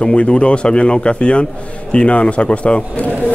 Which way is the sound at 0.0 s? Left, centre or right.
Left.